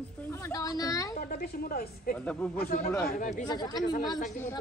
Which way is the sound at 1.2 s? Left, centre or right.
Left.